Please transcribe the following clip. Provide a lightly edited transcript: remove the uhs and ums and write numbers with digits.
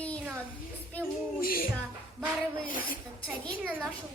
Співуча, барвиста, чарівна наша.